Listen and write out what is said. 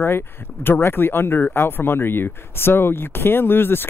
right directly out from under you. So you can lose the